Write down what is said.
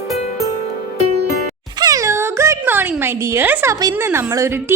Hello, good morning my dears. അപ്പോൾ ഇന്ന് നമ്മളൊരു